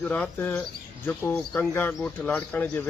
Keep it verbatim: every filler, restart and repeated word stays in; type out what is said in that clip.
رات جيڪو ڪنگا ڳوٺ لاڙڪاڻي جي۔